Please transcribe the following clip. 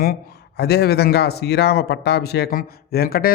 అదేవిధంగా శ్రీరామ పట్టాభిషేకం,